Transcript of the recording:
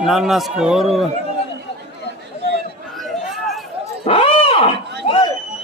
నాన్న స్కోరు.